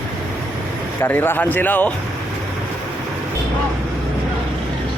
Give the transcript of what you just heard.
Karirahan sila oh.